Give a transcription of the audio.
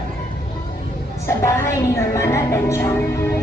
Sa bahay ni Hermana Penchang.